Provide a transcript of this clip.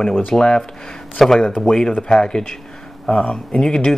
When it was left, stuff like that, the weight of the package. And you can do